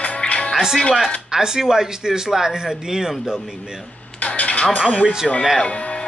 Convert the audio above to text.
I see why you still sliding her DMs though, Meek Mill. I'm with you on that one.